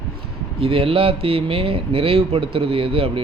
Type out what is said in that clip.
இது எல்லாத்தையுமே நிறைவுபடுத்துறது எது?